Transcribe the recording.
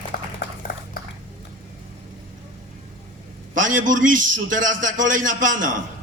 Panie burmistrzu, teraz ta kolej na pana.